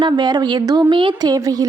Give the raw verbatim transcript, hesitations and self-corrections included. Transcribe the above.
வேற எதுவுமே தேவையில்லை.